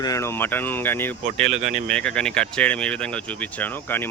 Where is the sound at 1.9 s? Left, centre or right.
Centre.